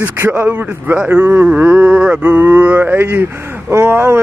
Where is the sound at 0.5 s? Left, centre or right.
Right.